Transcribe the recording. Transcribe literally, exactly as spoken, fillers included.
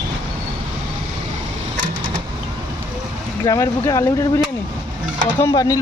গ্রামের বুকে আনলিমিটেড বিরিয়ানি প্রথমবার নীল।